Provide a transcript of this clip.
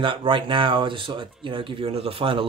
That right now, I just sort of, you know, give you another final